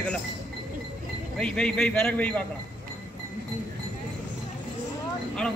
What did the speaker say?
வை வை வை விறகு வை பார்க்கலாம்.